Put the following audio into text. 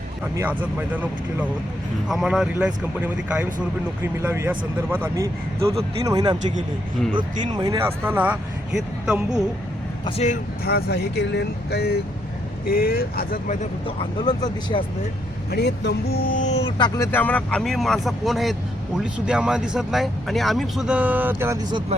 आम्ही आझाद मैदानावर बसलेलो आहोत. आम्हाला रिलायन्स कंपनीमध्ये कायमस्वरूपी नोकरी मिळावी या संदर्भात आम्ही जवळजवळ 3 महिने आमचे गेले. परंतु 3 महिने असताना हे तंबू असे हे केलेले काय, ते आझाद मैदान फक्त आंदोलनचा दिशा असते आणि हे तंबू टाकले ते आम्हाला, आम्ही माणसं कोण आहेत, पोलीससुद्धा आम्हाला दिसत नाही आणि आम्ही सुद्धा त्यांना दिसत नाही.